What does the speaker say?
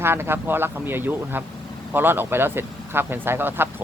าตินะครับเพราะรักเขามีอายุนะครับ พอร่อนออกไปแล้วเสร็จคราบแคลไซต์ก็ทับถ